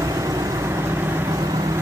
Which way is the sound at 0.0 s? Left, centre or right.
Right.